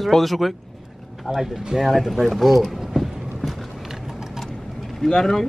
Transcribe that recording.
Hold this real quick. I like the Red Bull. You got it on you?